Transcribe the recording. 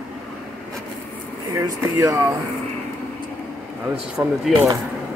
Here's the, this is from the dealer.